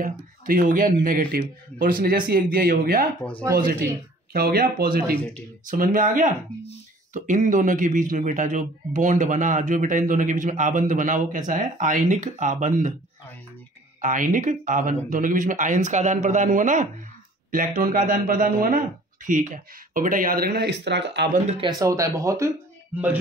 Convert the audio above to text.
तो ये हो गया नेगेटिव, और इसने जैसे एक दिया ये हो गया पॉजिटिव। क्या हो गया? पॉजिटिव। समझ में आ गया? तो इन दोनों के बीच में बेटा जो बॉन्ड बना, जो बेटा इन दोनों के बीच में आबंध बना, वो कैसा है? आयनिक आबंध। आयनिक आबंध, दोनों के बीच में आयंस का आदान प्रदान हुआ ना, इलेक्ट्रॉन का आदान प्रदान हुआ ना, ठीक है। और बेटा याद रखना इस तरह का आबंध कैसा होता है? बहुत मजबूत।